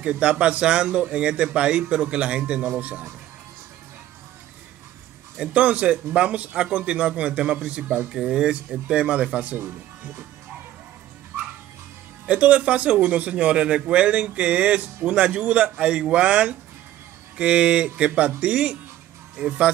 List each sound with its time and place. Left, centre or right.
0.0 s a man's voice: centre
5.4 s a man's voice: right
12.3 s a man's voice: right